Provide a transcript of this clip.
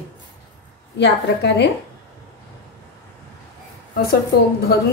या प्रकारे असं टोक धरून.